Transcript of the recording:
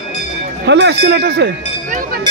Hello, escalator से।